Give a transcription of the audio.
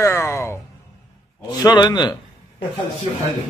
살아있네.